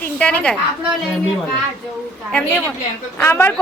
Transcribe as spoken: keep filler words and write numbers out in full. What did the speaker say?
ચિંતા નહીં કર. એમની આંબળ.